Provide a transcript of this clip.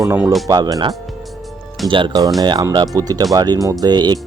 তুলনামূলক পাবে না, যার কারণে আমরা প্রতিটা বাড়ির মধ্যে।